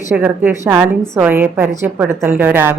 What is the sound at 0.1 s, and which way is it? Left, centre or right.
A woman's voice, centre.